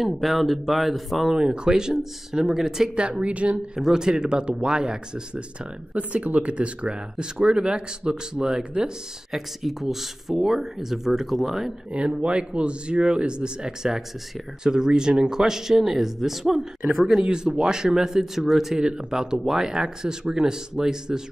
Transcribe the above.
Bounded by the following equations, and then we're going to take that region and rotate it about the y-axis this time. Let's take a look at this graph. The square root of x looks like this. X equals 4 is a vertical line, and y equals 0 is this x-axis here. So the region in question is this one. And if we're going to use the washer method to rotate it about the y-axis, we're going to slice this